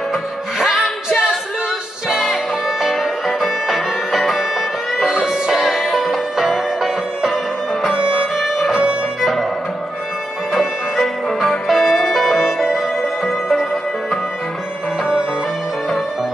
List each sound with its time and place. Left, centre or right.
0.1 s music: centre
7.9 s music: right
8.4 s music: centre
10.5 s music: centre
12.4 s music: centre